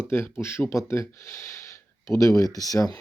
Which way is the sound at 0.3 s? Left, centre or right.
Left.